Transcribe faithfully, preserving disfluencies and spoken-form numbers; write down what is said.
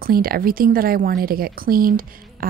Cleaned everything that I wanted to get cleaned.